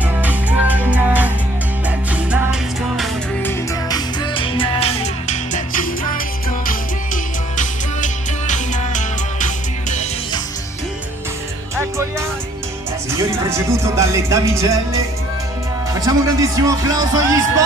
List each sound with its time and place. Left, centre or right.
0.2 s music: centre
3.0 s music: centre
11.7 s music: centre